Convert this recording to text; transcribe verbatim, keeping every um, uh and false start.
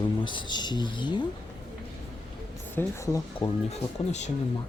Дивимось, чи є цей флакон. Ні, флакона ще нема.